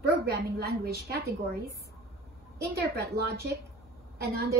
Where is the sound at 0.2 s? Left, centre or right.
Right.